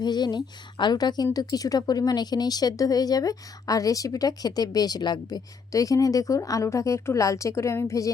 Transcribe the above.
ভেজে নিই। আলুটা কিন্তু কিছুটা পরিমাণ এখানেই সেদ্ধ হয়ে যাবে আর রেসিপিটা খেতে বেশ লাগবে। তো এখানে দেখুন আলুটাকে একটু লালচে করে আমি ভেজে।